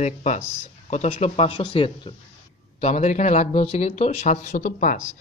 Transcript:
1 5, কত আসলো? 576। তো আমাদের এখানে লাগবে হচ্ছে কি তো 705।